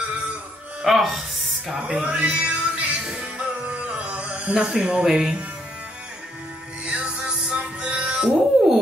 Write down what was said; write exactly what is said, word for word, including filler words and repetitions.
Oh, Scott, baby. Nothing more, baby. Ooh.